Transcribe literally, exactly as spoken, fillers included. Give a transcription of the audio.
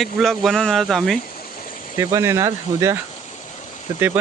एक ब्लॉग बनवणार आहोत आम्ही, ते पण येणार उद्या, तर ते पण.